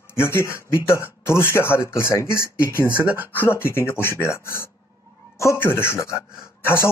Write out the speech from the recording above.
Yoki bitta turistga xarid qilsangiz, ikkinchisini shundoq tekinga qo'shib beramiz. Ko'p joyda shunaqa. Tasavvur.